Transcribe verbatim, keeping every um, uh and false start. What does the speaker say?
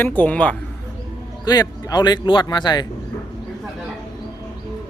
เป็นกงบ่ คือเฮ็ดเอาเหล็กลวดมาใส่ เป็นสัตว์ได้หรอ